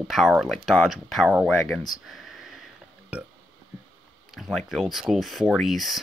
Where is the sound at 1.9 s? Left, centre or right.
Centre.